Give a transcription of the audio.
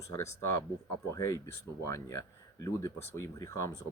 Христа був апогей біснування. Люди по своїм гріхам зробили.